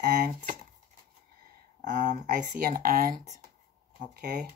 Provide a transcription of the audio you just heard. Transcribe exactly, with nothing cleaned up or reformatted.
Aunt. Um, I see an aunt, okay?